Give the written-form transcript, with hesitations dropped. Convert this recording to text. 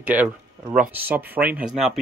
Get a rough subframe has now been